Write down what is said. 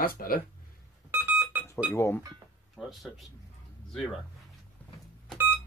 That's better. That's what you want. Well, that's step 0.